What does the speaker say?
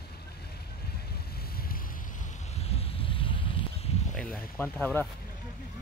¿Cuántas habrá?